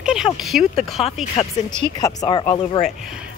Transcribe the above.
Look at how cute the coffee cups and teacups are all over it.